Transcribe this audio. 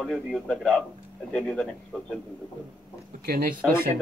Use the graph. I'll tell you the next questions in this. Okay, next question.